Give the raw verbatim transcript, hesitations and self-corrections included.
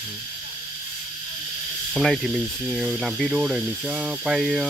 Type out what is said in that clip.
Hôm nay thì mình làm video này mình sẽ quay.